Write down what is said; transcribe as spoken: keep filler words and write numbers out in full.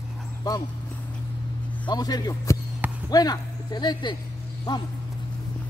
Vamos. Vamos, Sergio. Buena, excelente. Vamos.